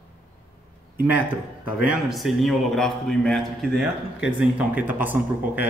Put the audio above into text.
Inmetro, tá vendo? Esse selinho holográfico do Inmetro aqui dentro. Quer dizer então que ele está passando por qualquer